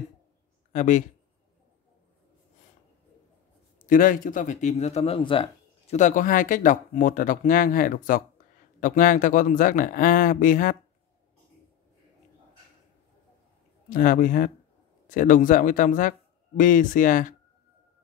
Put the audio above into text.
AB. Từ đây chúng ta phải tìm ra tam giác đồng dạng. Chúng ta có hai cách đọc, một là đọc ngang hay là đọc dọc. Đọc ngang ta có tam giác là ABH. ABH sẽ đồng dạng với tam giác BCA.